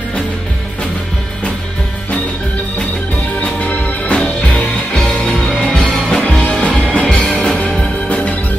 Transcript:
(no speech)